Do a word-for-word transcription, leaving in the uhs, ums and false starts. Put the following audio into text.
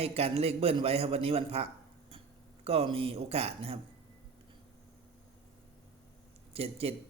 กันเลขเบิ้ลไว้ครับวันนี้วันพระ ก็มีโอกาสนะครับ เจ็ดเจ็ด